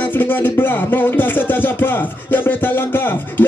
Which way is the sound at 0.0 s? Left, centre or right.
Left.